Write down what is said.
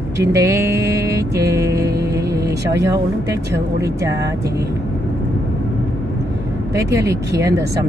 Trên đấy chị sợ do lúc tết chờ ô li cha chị bé thia li khiên được.